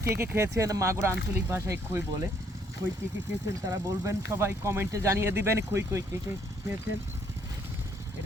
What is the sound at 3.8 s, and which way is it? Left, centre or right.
Speech, right.